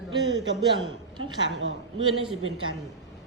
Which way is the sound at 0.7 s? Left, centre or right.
Centre.